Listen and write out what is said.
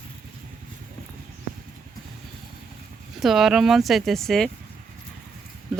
তো ওরও মন চাইতেছে।